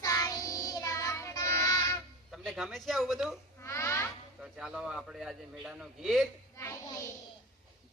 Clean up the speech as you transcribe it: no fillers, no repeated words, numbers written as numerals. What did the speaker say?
તમને ગમે છે આવું બધું? તો ચાલો આપણે આજે મેળાનું ગીત.